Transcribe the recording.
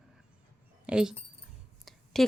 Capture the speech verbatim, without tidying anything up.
এই। ঠিক।